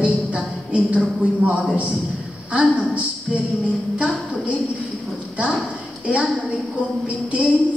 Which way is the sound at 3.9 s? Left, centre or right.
Right.